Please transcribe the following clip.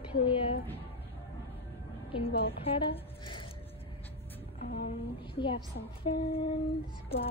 Pilea involucrata. We have some ferns, black